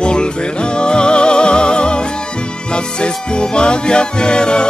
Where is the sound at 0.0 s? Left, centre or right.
Left.